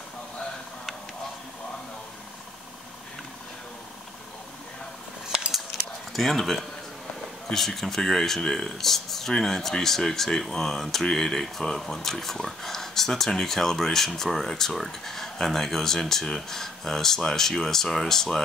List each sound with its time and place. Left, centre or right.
6.1 s speech: centre